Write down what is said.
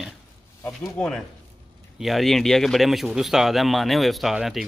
अब्दुल कौन है? यार, ये इंडिया के बड़े मशहूर उस्ताद हैं, माने हुए उस्ताद हैं।